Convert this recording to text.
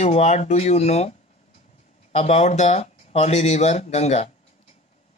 What do you know about the holy river Ganga?